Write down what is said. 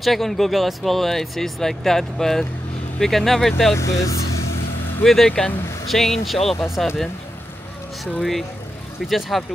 Check on Google as well, it says like that, but we can never tell because weather can change all of a sudden. So we just have to